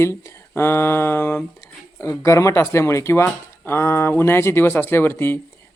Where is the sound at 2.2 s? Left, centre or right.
Left.